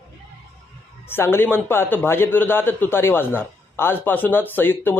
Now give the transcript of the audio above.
सांगली मनपात भाजपविरोधात तुतारी वाजणार. आजपासूनच संयुक्त.